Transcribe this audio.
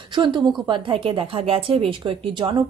সন্তু মুখোপাধ্যায়কে দেখা গেছে বেশ কয়েকটি।